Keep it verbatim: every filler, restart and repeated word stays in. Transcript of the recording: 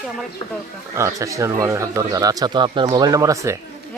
আমার একটু দরকার। আচ্ছা, সেজন্য মনে দরকার। আচ্ছা, তো আপনার মোবাইল নাম্বার আছে?